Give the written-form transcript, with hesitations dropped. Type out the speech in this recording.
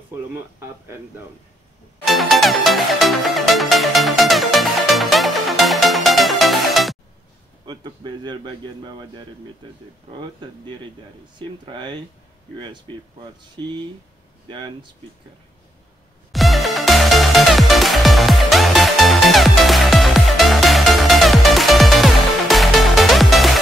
Volume up and down. Untuk bezel bagian bawah dari Mi 7 Pro terdiri dari SIM tray, USB port C, dan speaker.